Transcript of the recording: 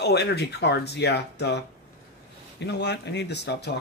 Oh, energy cards, yeah, duh. You know what? I need to stop talking.